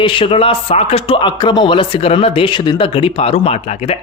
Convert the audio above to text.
ದೇಶಗಳ ಸಾಕಷ್ಟು ಅಕ್ರಮ ವಲಸಿಗರನ್ನ ದೇಶದಿಂದ ಗಡಿಪಾರು ಮಾಡಲಾಗಿದೆ.